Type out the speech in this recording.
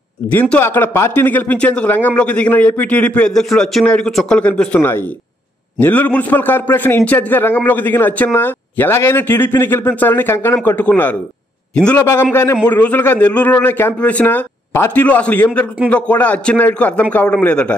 దీంతో అక్కడ పార్టీని గెలిపించేందుకు రంగంలోకి దిగిన ఏపీ టీడీపీ అధ్యక్షుడు అచ్చెన్నాయుడుకు చుక్కలు కనిపిస్తున్నాయి. నెల్లూరు మున్సిపల్ కార్పొరేషన్ ఇన్ఛార్జిగా రంగంలోకి దిగిన అచ్చెన్న ఎలాగైనా టీడీపీని గెలిపించాలని కంకణం కట్టుకున్నారు. ఇందులో భాగంగానే 3 రోజులుగా నెల్లూరులోనే క్యాంపు వేసినా పార్టీలో అసలు ఏం జరుగుతుందో కూడా అచ్చెన్నాయుడుకు అర్థం కావడం లేదట.